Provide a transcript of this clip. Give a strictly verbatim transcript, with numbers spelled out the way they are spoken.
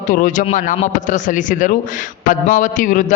ಮತ್ತು ರೋಜಮ್ಮ ನಾಮಪತ್ರ ಸಲ್ಲಿಸಿದರು. ಪದ್ಮಾವತಿ ವಿರುದ್ಧ.